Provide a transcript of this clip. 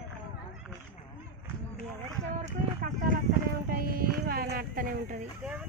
ఎవరికెవరికి కష్టాలు వస్తూనే ఉంటాయి, నడుస్తూనే ఉంటుంది.